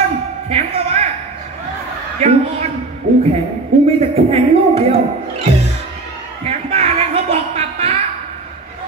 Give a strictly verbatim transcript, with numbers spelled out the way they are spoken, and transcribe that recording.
แข็งเอาไว้ อย่าอ่อน กูแข็งกูมีแต่แข็งลูกเดียว แข็งบ้าแล้วเขาบอกป้าป้า